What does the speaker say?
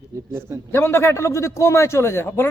যেমন দেখো, একটা লোক যদি কোমায় চলে যায়, বলে।